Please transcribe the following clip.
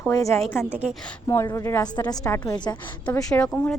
হয়ে যায়, এখান থেকে মল রোডের রাস্তাটা স্টার্ট হয়ে যায়। তবে সেরকম হলে।